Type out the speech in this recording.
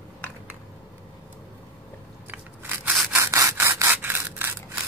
(no speech)